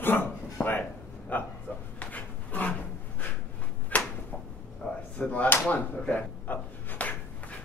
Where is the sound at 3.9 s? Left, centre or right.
Left.